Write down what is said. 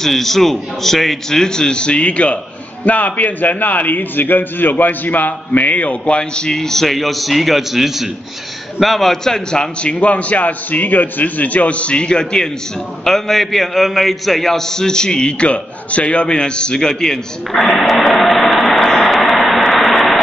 子数，水质子11个，钠变成钠离子跟质子有关系吗？没有关系，所以有11个质子。那么正常情况下，11个质子就11个电子，Na 变 Na 正要失去一个，所以要变成10个电子。